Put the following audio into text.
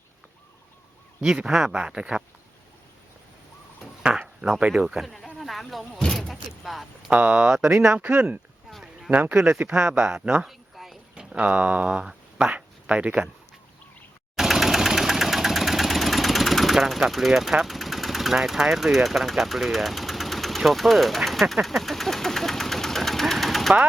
25 บาทนะครับ อ่ะ ลองไปดูกัน ขึ้นแล้วถ้าน้ำลงหนูเก็บแค่10 บาท อ๋อ ตอนนี้น้ำขึ้น ใช่นะ น้ำขึ้นเลย 15 บาทเนาะ วิ่งไกล อ๋อ ไปด้วยกันกำลังกลับเรือครับ นายท้ายเรือกำลังกลับเรือ โชเฟอร์ ไป